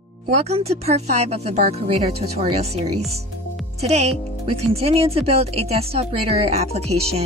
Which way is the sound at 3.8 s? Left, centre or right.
Centre.